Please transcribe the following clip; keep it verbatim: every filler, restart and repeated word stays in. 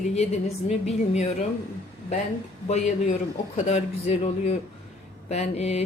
Yediniz mi bilmiyorum. Ben bayılıyorum. O kadar güzel oluyor. Ben e,